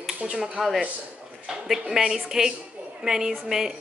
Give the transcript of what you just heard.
Whatchamacallit? The Manny's cake. Manny's.